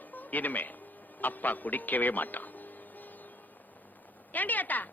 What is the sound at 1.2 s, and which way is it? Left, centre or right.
Speech, left.